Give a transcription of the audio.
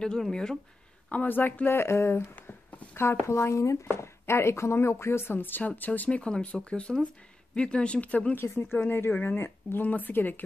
Durmuyorum. Ama özellikle Karl Polanyi'nin, eğer ekonomi okuyorsanız, çalışma ekonomisi okuyorsanız Büyük Dönüşüm kitabını kesinlikle öneriyorum. Yani bulunması gerekiyor.